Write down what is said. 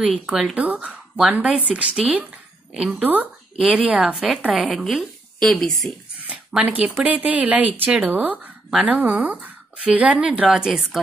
Equal to 1/16 into area of a triangle ABC. మనకి ఎప్పుడైతే ఇలా ఇచ్చాడో మనము ఫిగర్ని డ్రా చేసుకోవాలి.